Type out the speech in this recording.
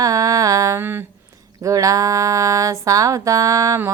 गडा सावता.